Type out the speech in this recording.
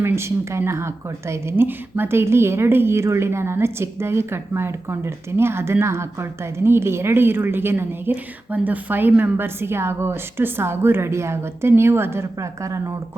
ಮೆಣಸಿನ್ಕಾಯಿನ ಹಾಕ್ಕೊಳ್ತಾ ಇದ್ದೀನಿ. ಮತ್ತು ಇಲ್ಲಿ 2 ಈರುಳ್ಳಿನ ನಾನು ಚಿಕ್ಕದಾಗಿ ಕಟ್ ಮಾಡಿಟ್ಕೊಂಡಿರ್ತೀನಿ, ಅದನ್ನು ಹಾಕ್ಕೊಳ್ತಾ ಇದ್ದೀನಿ. ಇಲ್ಲಿ 2 ಈರುಳ್ಳಿಗೆ ನನಗೆ ಒಂದು 5 ಮೆಂಬರ್ಸಿಗೆ ಆಗುವಷ್ಟು ಸಾಗು ರೆಡಿ ಆಗುತ್ತೆ. ನೀವು ಅದರ ಪ್ರಕಾರ ನೋಡ್ಕೊಂಡು.